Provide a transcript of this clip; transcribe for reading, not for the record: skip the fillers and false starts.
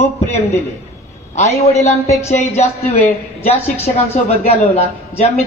खूप प्रेम दिले. आई वडिलांपेक्षाही जास्त वेळ ज्या शिक्षकांसोबत घालवला, ज्या.